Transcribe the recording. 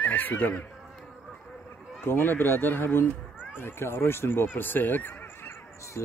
ئاسوودە بن. کۆمەڵە برادەر هەبوون کە ئەڕۆیشتن بۆ پرسەیەک.